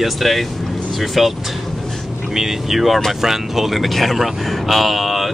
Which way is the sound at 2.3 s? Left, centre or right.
Centre.